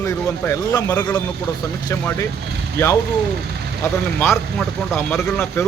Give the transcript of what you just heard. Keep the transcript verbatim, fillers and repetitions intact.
ಇರುವಂಥ ಎಲ್ಲ ಮರಗಳನ್ನು ಕೂಡ ಸಮೀಕ್ಷೆ ಮಾಡಿ, ಯಾವುದು ಅದರಲ್ಲಿ ಮಾರ್ಕ್ ಮಾಡಿಕೊಂಡು ಆ ಮರಗಳನ್ನ ತೆರವು.